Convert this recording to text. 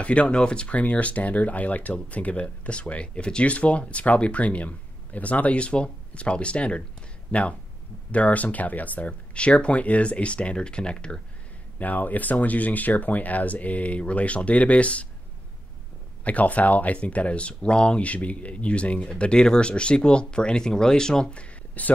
If you don't know if it's premium or standard, I like to think of it this way. If it's useful, it's probably premium. If it's not that useful, it's probably standard. Now, there are some caveats there. SharePoint is a standard connector. Now, if someone's using SharePoint as a relational database, I call foul. I think that is wrong. You should be using the Dataverse or SQL for anything relational.